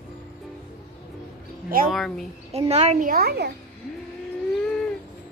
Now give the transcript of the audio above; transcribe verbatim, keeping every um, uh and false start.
Enorme. É enorme, olha.